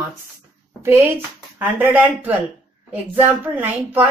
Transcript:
Marks. Page 112. Example 9.